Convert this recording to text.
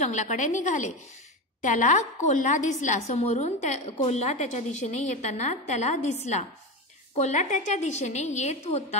जंगलाकडे निघाले. त्याला कोल्हा दिसला. समोरून कोल्हा त्याच्या दिशेने येताना त्याला दिसला. कोल्हा त्याच्या दिशेने येत होता.